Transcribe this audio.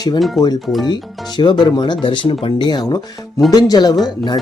சிவன் கோயில் போய் சிவபெருமானை தரிசனம் பண்ணியே ஆகணும். முடிஞ்சளவு.